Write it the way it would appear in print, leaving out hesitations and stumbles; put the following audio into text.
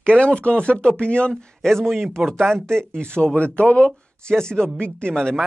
Queremos conocer tu opinión, es muy importante y sobre todo si has sido víctima de